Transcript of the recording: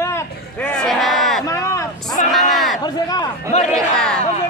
Sehat. Semangat. Semangat. Merdeka. Merdeka.